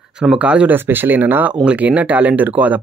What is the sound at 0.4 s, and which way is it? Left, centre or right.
Speech, right.